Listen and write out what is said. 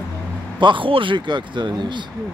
Похожи как-то они.